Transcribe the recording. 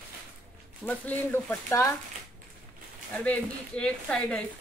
Muslin दुपट्टा। और वे भी एक साइड है।